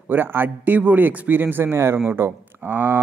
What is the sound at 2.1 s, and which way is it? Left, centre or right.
Speech, right.